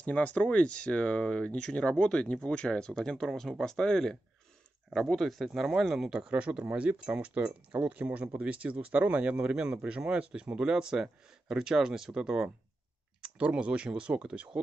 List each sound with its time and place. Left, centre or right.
0.0 s speech: left
3.3 s speech: centre
13.5 s speech: right